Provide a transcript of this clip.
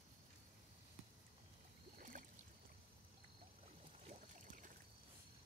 (no speech)